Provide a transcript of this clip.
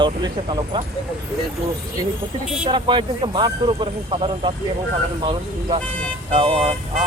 Autorickshaw চালকরা। কিন্তু এই প্রতিটি কিন্তু তারা কয়েকজনকে মারধরও করেছেন সাধারণ যাত্রী এবং সাধারণ মানুষ কিংবা।